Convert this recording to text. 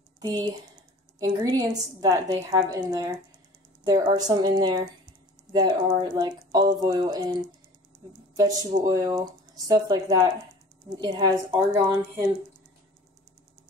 The ingredients that they have in there, there are some in there that are like olive oil and vegetable oil, stuff like that. It has argan, hemp,